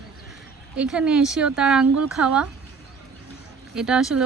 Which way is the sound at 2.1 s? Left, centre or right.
Centre.